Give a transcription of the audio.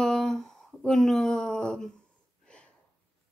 În